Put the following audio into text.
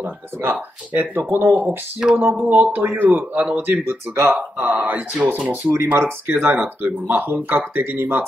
なんですが、この沖塩信夫という人物が、一応その数理マルクス経済学というものを、本格的に